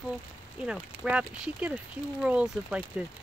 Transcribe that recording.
You know, wrap. She'd get a few rolls of like the